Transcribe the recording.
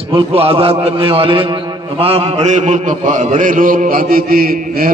मुल्क को आज़ाद करने वाले तमाम बड़े मुल्क, बड़े लोग, गांधी जी, नेहरू।